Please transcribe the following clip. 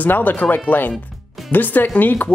Now the correct length. This technique